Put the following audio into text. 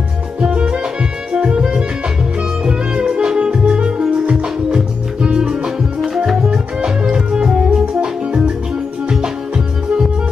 (no speech)